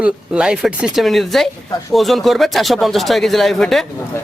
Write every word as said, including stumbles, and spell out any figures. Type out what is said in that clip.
Life wait সিস্টেমে নিতে চাই, ওজন করবে চারশো পঞ্চাশ টাকা কেজি লাইফ ওয়েটে।